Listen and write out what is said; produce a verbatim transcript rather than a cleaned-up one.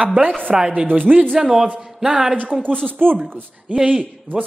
A Black Friday dois mil e dezenove na área de concursos públicos. E aí, você